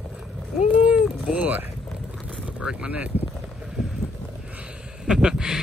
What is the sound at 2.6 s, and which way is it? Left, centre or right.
Speech, right.